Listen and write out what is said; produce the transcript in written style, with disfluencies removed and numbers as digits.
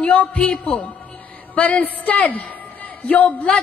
Your people, but instead your blood.